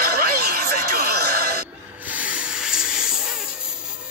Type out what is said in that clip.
Crazy good.